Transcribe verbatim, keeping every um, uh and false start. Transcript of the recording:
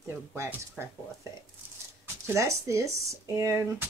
The wax crackle effect. So that's this, and